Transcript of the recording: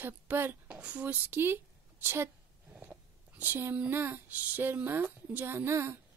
छप्पर फूस की छत। छेमना शर्मा जाना।